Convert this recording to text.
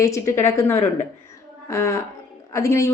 തേച്ചിട്ട് കിടക്കുന്നവരുണ്ട്. അതിങ്ങനെ.